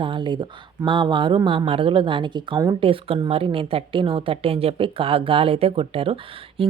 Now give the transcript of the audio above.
గాలి లేదు. మా వారు మా మరదలు దానికి కౌంట్ వేసుకొని మరి నేను 30 నువ్వు 30 అని చెప్పి గాలి అయితే కొట్టారు.